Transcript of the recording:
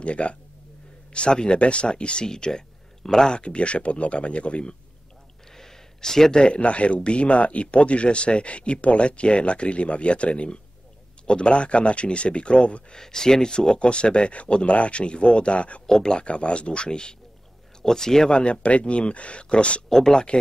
Njega. Savi nebesa i siđe, mrak bješe pod nogama njegovim. Sjede na herubima i podiže se i poletje na krilima vjetrenim. Od mraka načini sebi krov, sjenicu oko sebe od mračnih voda, oblaka vazdušnih. Odsijevanja pred njim kroz oblake.